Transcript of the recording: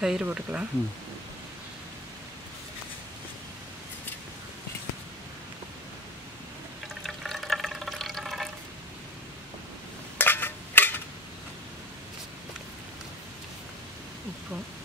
தயிர் போட்டுக்கலாம். உப்பு.